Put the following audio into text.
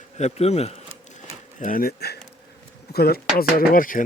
Hep diyorum ya, yani bu kadar az arı varken.